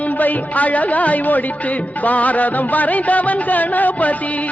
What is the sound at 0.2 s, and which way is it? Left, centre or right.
Music, left.